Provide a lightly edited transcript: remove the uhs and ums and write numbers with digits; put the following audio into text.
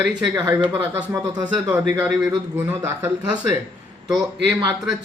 કરી છે કે હાઈવે પર અકસ્માતો થશે તો અધિકારી વિરુદ્ધ ગુનો દાખલ થશે, તો એ માત્ર.